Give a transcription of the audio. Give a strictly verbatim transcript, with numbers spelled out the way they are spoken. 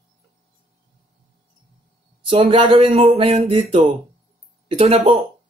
So ang gagawin mo ngayon dito, ito na po.